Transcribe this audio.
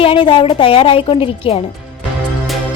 ബിരിയാണി ഇതാ അവിടെ തയ്യാറായിക്കൊണ്ടിരിക്കുകയാണ്.